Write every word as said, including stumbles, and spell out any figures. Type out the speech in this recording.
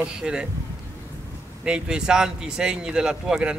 Conoscere nei tuoi santi segni della tua grandezza.